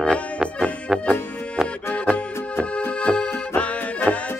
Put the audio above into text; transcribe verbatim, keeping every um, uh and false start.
Weißt, ich liebe dich, mein Herz.